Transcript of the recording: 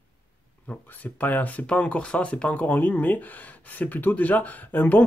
Donc c'est pas encore ça, c'est pas encore en ligne, mais c'est plutôt déjà un bon